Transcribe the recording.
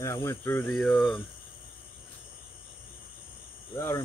And I went through the router.